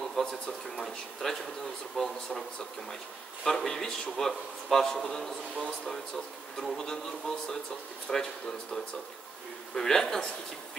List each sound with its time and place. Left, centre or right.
0.2 s a man's voice: centre
3.4 s a man's voice: centre
9.8 s a man's voice: centre